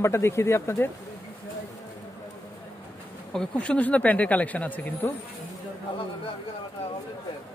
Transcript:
নাম্বারটা দেখিয়ে দিই আপনাদের। ওকে, খুব সুন্দর সুন্দর প্যান্টের কালেকশন আছে কিন্তু।